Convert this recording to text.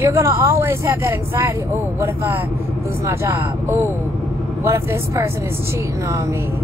You're going to always have that anxiety. Oh, what if I lose my job? Oh, what if this person is cheating on me?